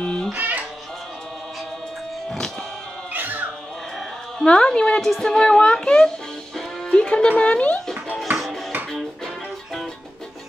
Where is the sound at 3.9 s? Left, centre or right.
Centre.